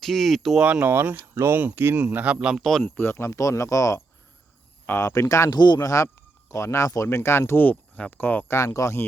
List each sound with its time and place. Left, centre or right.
0.0 s speech: centre
0.6 s speech: right
2.0 s a man's voice: centre
2.6 s speech: centre
3.0 s speech: left
5.5 s speech: left
5.8 s speech: left
7.1 s speech: left
8.4 s speech: left